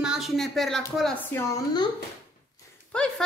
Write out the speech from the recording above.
Immagine per la colazione. Poi.